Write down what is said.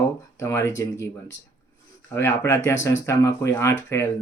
તમારી જિંદગી બનશે. હવે આપણા ત્યાં સંસ્થામાં કોઈ 8 ફેલ.